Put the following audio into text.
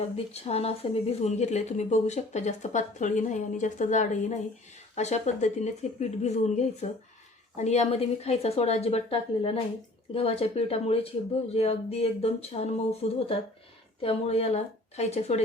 अगदी छान असं मी भिजवून घेतलं आहे. तुम्ही बघू शकता, जास्त पातळही नाही आणि जास्त जाडही नाही. अशा पद्धतीनेच हे पीठ भिजवून घ्यायचं. आणि यामध्ये मी खायचा सोडा अजिबात टाकलेला नाही. गव्हाच्या पिठामुळेच हे भजे अगदी एकदम छान मऊसूद होतात, त्यामुळे याला खायच्या सोड्याची.